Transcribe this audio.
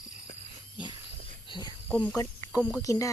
เนี่ย กลมก็กินได้